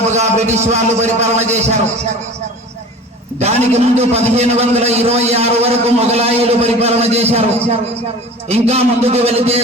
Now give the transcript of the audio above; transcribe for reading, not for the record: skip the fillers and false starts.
British వాళ్ళు పరిపాలన చేశారు. దానికి ముందు 1526 వరకు మొఘలాయిలు పరిపాలన చేశారు. ఇంకా ముందుకు వెళితే